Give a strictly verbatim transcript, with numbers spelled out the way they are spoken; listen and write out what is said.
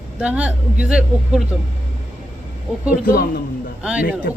Daha güzel okurdum. Okurdum. Okul anlamında. Aynen. Mektep.